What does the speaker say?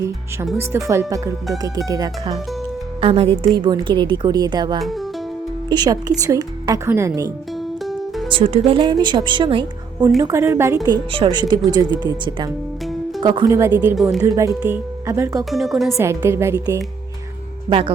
সমস্ত ফল পাকড়গুলোকে কেটে রাখা, আমাদের দুই বোনকে রেডি করিয়ে দেওয়া, এই সব কিছুই এখন আর নেই। ছোটোবেলায় আমি সবসময় অন্য কারোর বাড়িতে সরস্বতী পুজো দিতে যেতাম, কখনো বা দিদির বন্ধুর বাড়িতে, আবার কখনো কোনো স্যারদের বাড়িতে বা।